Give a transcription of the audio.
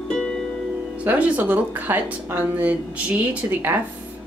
So that was just a little cut on the G to the F.